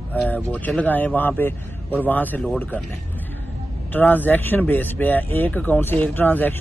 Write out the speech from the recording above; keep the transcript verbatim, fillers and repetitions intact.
Voucher लगाएं वहाँ पे और वहाँ से लोड कर लें। ट्रांजैक्शन बेस पे है, एक अकाउंट से एक ट्रांजैक्शन।